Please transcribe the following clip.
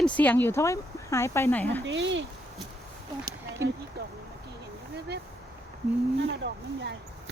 เสียงอยู่ทำไมหายไปไหนอะ มันดี ไหนอีกดอกหนึงเมื่อกี้เห็นแวบ อืม ๆนั่นน่ะดอกนึงยาย